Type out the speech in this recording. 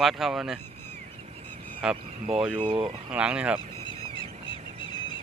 วัดครับวันนี้ ครับบ่ออยู่ข้างหลังนี่ครับ